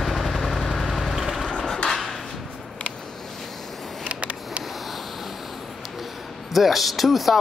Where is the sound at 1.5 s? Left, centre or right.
Centre.